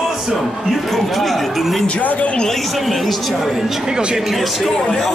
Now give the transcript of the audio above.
Awesome! You've completed the Ninjago Laser Maze Challenge. Check your score now.